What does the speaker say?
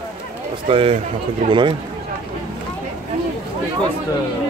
Asta e pentru gunoi. Costă.